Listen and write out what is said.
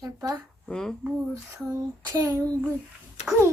봐. 응? 무슨 괴물.